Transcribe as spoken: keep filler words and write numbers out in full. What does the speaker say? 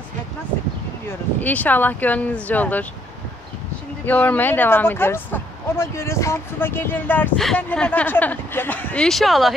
Kısmet nasip, bilmiyoruz. İnşallah gönlünüzce olur. Şimdi beğenilere de Yoğurmaya devam ediyoruz. bakarız da ona göre Samsun'a gelirlerse ben hemen açarım dükkanı. İnşallah.